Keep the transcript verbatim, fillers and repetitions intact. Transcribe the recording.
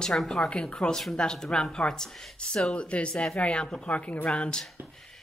Term parking across from that of the ramparts, so there's uh, very ample parking around.